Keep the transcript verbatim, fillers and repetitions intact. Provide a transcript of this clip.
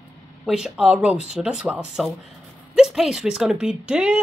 which are roasted as well. So this pastry is gonna be